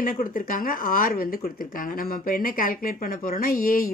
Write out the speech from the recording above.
என்ன கொடுத்துருக்காங்க? ஆர் வந்து கொடுத்துருக்காங்க. நம்ம இப்போ என்ன கால்குலேட் பண்ண போறோம்னா ஏ.